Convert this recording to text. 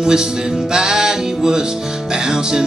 Whistling by, he was bouncing.